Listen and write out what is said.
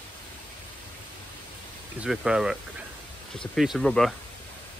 Is repair work. Just a piece of rubber.